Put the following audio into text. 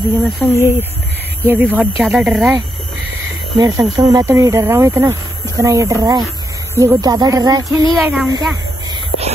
ये मेरे संग ये भी बहुत ज़्यादा डर रहा है मेरे संग संग। मैं तो नहीं डर रहा हूँ इतना जितना ये डर रहा है, ये कुछ ज़्यादा डर रहा है। नहीं बैठा हूँ क्या?